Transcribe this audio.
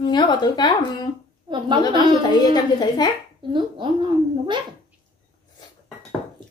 Nhớ bao tử cá bóng bán siêu thị, trong siêu thị khác. Nước nó lét.